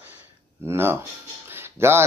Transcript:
No. God